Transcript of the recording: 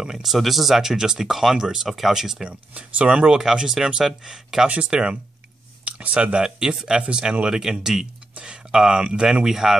Domain. So this is actually just the converse of Cauchy's theorem. So remember what Cauchy's theorem said? Cauchy's theorem said that if f is analytic in D, then we have